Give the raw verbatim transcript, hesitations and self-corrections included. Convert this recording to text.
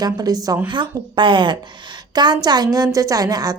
การผลิต สองห้าหกแปด การจ่ายเงินจะจ่ายในอั